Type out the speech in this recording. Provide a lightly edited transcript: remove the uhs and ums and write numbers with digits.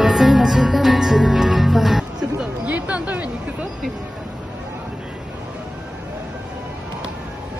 ちょっと牛タン食べに行くぞって。